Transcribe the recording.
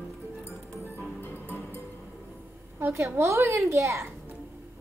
Okay, what are we gonna get?